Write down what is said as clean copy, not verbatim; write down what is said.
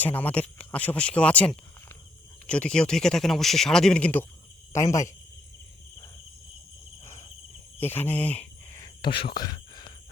আমাদের আশেপাশে কেউ আছেন? যদি কেউ থেকে থাকেন অবশ্যই সাড়া দিবেন কিন্তু। তাইম ভাই, এখানে দর্শক।